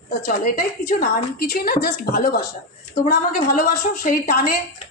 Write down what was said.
তো চলো, এটাই কিছু না, আমি কিছুই না, জাস্ট ভালোবাসা। তোমরা আমাকে ভালোবাসো, সেই টানে।